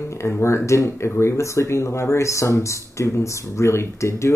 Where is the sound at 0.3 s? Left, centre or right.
Left.